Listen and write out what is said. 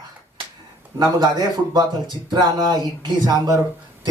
ನಮಗೆ ಅದೇ ಫುಟ್ಪಾತಲ್ಲಿ ಚಿತ್ರಾನ್ನ, ಇಡ್ಲಿ, ಸಾಂಬಾರು.